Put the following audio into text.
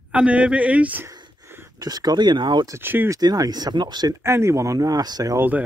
And here it is. Just got here now. It's a Tuesday night. I've not seen anyone on Raasay all day.